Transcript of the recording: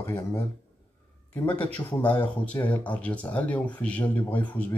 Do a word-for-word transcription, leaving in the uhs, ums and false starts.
يعمل. كما كتشوفوا معايا خوتي، هي الأرض جات عالية ومفجه، اللي بغى يفوز.